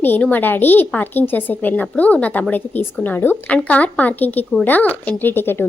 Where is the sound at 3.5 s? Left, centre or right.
Left.